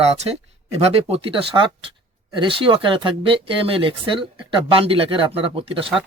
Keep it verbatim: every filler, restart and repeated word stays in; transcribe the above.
আছে। এভাবে প্রতিটা শার্ট রেশিও আকারে থাকবে M L XL, একটা বান্ডিল আকারে আপনারা প্রতিটা শার্ট।